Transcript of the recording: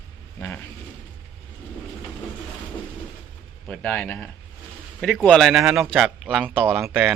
นะฮะ เปิดได้นะฮะ ไม่ได้กลัวอะไรนะฮะ นอกจากรังต่อรังแตน